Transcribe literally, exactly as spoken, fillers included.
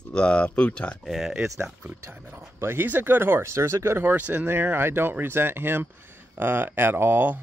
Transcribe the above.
uh, food time. Uh, it's not food time at all. But he's a good horse. There's a good horse in there. I don't resent him uh, at all.